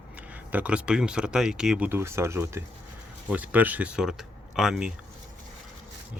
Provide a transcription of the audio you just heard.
Так, розповім сорта, які я буду висаджувати. Ось перший сорт Амі.